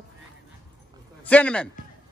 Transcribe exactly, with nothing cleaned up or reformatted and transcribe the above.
Cinnamon.